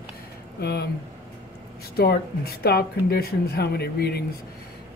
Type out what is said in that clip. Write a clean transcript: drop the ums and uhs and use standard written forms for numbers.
Start and stop conditions, how many readings.